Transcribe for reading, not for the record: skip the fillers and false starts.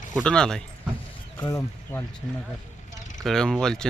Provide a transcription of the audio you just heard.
कुठून आलाय? कळंब वालचंदनगर. कळंब वालचंद.